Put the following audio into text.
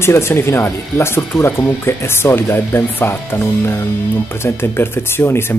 Considerazioni finali: la struttura comunque è solida, è ben fatta, non presenta imperfezioni.